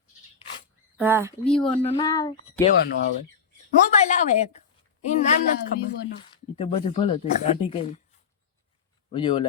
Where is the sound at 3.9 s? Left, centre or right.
Left.